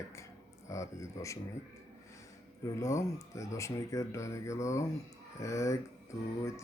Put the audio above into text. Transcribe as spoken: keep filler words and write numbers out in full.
আর এই যে দশমিক রইল, তাই দশমিকের ডানে গেল এক, দুই।